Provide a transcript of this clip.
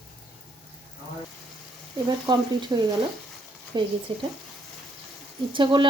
এবার কমপ্লিট হয়ে গেল, হয়ে গেছে এটা। ইচ্ছা করলে।